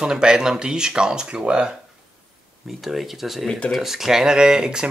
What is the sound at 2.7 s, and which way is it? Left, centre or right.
Speech, centre.